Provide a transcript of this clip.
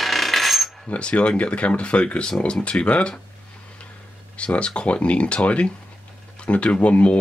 Let's see if I can get the camera to focus. That wasn't too bad. So that's quite neat and tidy. I'm going to do one more